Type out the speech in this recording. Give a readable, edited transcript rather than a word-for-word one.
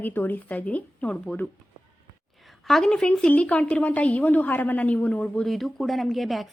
ತೋರಿಸ್ತಾ ಇದ್ದೀನಿ, ನೋಡ್ಬೋದು. ಹಾಗೆಯೇ ಫ್ರೆಂಡ್ಸ್, ಇಲ್ಲಿ ಕಾಣ್ತಿರುವಂತಹ ಈ ಒಂದು ಹಾರವನ್ನು ನೀವು ನೋಡ್ಬೋದು. ಇದು ಕೂಡ ನಮಗೆ ಬ್ಯಾಕ್.